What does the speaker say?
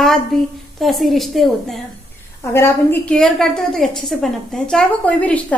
भी। तो ऐसे रिश्ते होते हैं, अगर आप इनकी केयर करते हो तो ये अच्छे से पनपते हैं, चाहे वो कोई भी रिश्ता।